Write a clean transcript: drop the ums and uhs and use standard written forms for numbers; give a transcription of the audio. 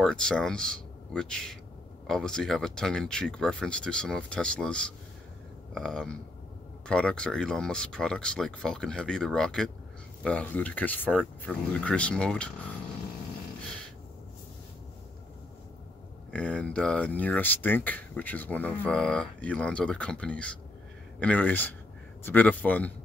Fart sounds, which obviously have a tongue-in-cheek reference to some of Tesla's products or Elon Musk's products, like Falcon Heavy, the rocket, Ludicrous Fart for the ludicrous mode, and Neurastink, which is one of Elon's other companies. Anyways, it's a bit of fun.